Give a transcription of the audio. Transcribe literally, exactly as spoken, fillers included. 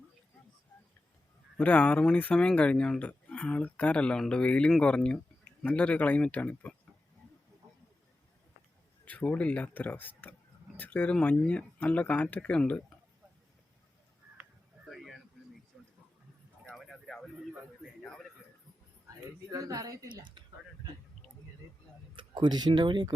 ഒരു ആറു മണി സമയം കഴിഞ്ഞുകൊണ്ട് ആൾക്കാരെല്ലാം ഉണ്ട്. വെയിലും കുറഞ്ഞു, നല്ലൊരു ക്ലൈമറ്റാണിപ്പോൾ. ചൂടില്ലാത്തൊരവസ്ഥ, ചെറിയൊരു മഞ്ഞ്, നല്ല കാറ്റൊക്കെ ഉണ്ട്. കുരിശിന്റെ വഴിയൊക്കെ.